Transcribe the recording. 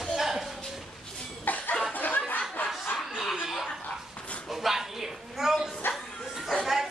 I think this is what you need. Right here. No, this is our.